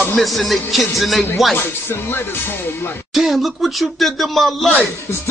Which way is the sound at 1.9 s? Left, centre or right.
Left.